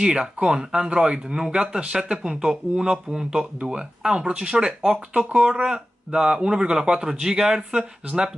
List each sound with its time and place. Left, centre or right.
0.0 s speech: right